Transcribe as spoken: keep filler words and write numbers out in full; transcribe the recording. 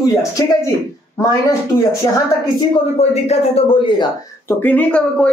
X, ठीक है जी, minus two x. यहां तक किसी को भी कोई दिक्कत है तो बोलिएगा, तो किन्हीं को भी कोई।